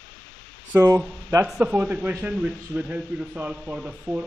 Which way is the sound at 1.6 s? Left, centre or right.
Centre.